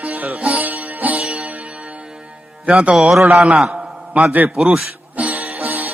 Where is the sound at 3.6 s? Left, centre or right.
Centre; by 4.5 s right.